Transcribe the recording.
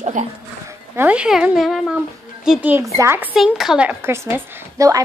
Okay. Now my hair, and then my mom did the exact same color of Christmas, though I